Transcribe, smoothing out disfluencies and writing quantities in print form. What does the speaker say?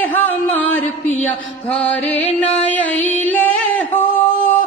हमार पिया घरे न अइले हो।